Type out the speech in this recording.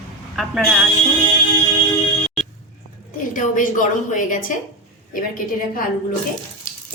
আপনারা আসুন। তেলটাও বেশ গরম হয়ে গেছে। এবার কেটে রাখা আলুগুলোকে।